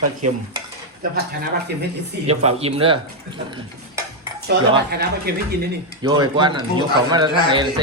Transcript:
ปลาเค็ม จะผัดคะน้าปลาเค็มให้กินสี่ เดี๋ยวฝ่าอิ่มเด้อ จะผัดคะน้าปลาเค็มให้กินนี่นี่ โยไปกว่านั่นโยของมาแล้วทางไหนใส